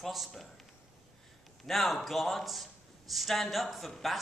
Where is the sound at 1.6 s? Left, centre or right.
Centre.